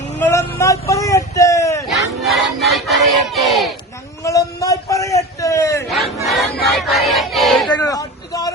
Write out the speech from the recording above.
ഞങ്ങളൊന്നായി പറയട്ടെ, ഞങ്ങളൊന്നായി പറയട്ടെ, ഞങ്ങളൊന്നായി പറയട്ടെ. നാട്ടുകാർ.